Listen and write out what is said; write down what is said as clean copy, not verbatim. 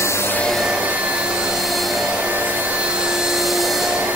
(no speech)